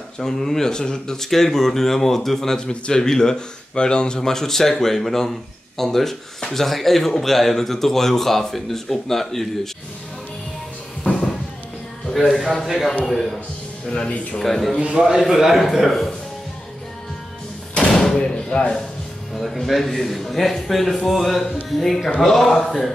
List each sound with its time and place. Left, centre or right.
0.2 s speech: centre
11.1 s music: centre
12.1 s a man's voice: centre
13.8 s speech: left
14.4 s a man's voice: centre
14.8 s a man's voice: centre
17.8 s door: centre
18.2 s speech: left
19.3 s a man's voice: centre